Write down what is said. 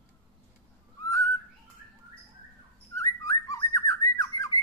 (no speech)